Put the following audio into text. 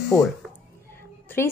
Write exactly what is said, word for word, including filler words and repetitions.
four. Three.